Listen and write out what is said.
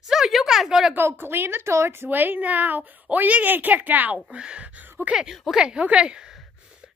So you guys gotta go clean the toilets right now, or you get kicked out. Okay.